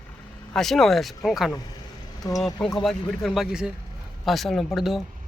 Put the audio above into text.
આ શેનો વાયર છે? પંખાનો. તો પંખો બાકી ફિટ કરવાનો બાકી છે, પાછળનો પડદો.